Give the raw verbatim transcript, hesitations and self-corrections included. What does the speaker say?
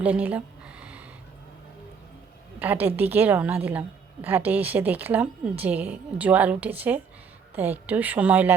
তুলে নিলাম, ঘাটের দিকে রওনা দিলাম। ঘাটে এসে দেখলাম যে জোয়ার উঠেছে, তাই একটু সময় লাগ।